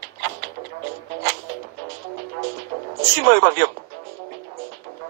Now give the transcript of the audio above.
Xin mời bảng điểm.